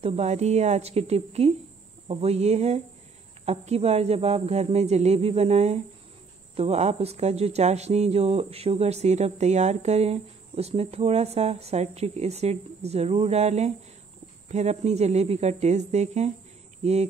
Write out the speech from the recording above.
तो बारी है आज के टिप की, और वो ये है, अब की बार जब आप घर में जलेबी बनाएं तो आप उसका जो चाशनी, जो शुगर सिरप तैयार करें, उसमें थोड़ा सा साइट्रिक एसिड ज़रूर डालें। फिर अपनी जलेबी का टेस्ट देखें। ये।